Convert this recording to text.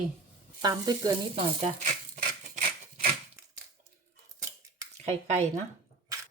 ตามด้วยเกลือนิดหน่อยจ้ะ ไข่ไก่นะ